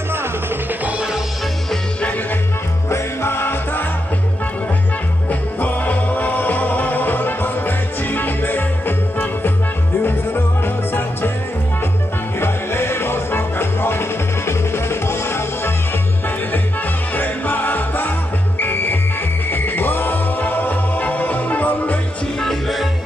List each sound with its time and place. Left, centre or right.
0.8 s music: centre
2.0 s music: left
2.9 s music: left
5.3 s music: left
12.4 s music: left
17.1 s music: left
22.4 s music: centre